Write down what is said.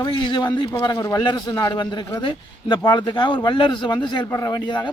இது வந்து இப்போ பாருங்க, ஒரு வல்லரசு நாடு வந்திருக்கிறது. இந்த பாலத்துக்காக ஒரு வல்லரசு வந்து செயல்பட வேண்டியதாக.